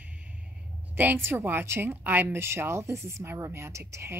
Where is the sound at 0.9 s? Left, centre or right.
Right.